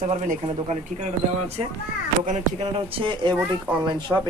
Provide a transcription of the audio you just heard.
পারবেন। এখানে দোকানের ঠিকানাটা দেওয়া আছে। দোকানের ঠিকানাটা হচ্ছে এ boutique online shop.